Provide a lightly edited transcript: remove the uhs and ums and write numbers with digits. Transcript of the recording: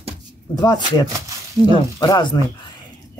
Два цвета, Да. Ну, разные.